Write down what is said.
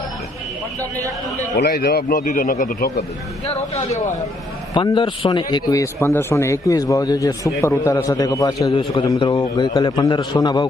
ઓલાય જવાબ ન દીધો, નકર તો ઠોકર દે. 1521, 1521 ભાવ છે. સુપર ઉતારા સાથે કપાસિયા જોઈ શકો છો મિત્રો. ગઈકાલે 1500ના ભાવ.